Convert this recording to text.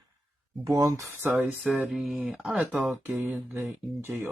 błąd w całej serii, ale to kiedy indziej.